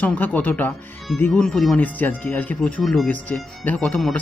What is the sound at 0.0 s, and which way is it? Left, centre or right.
Speech, left.